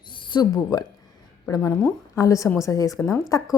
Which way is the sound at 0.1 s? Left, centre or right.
Centre.